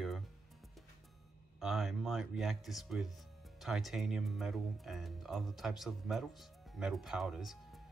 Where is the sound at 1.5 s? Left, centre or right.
Centre.